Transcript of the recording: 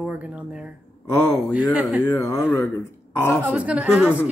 Organ on there. Oh, yeah, I reckon. Awesome. I was going to ask